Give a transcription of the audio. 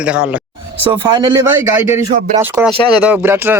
দেখা। So finally ভাই গাড়ি টাড়ি সব ব্রাশ করা শেষ, এটা ব্রাশটা।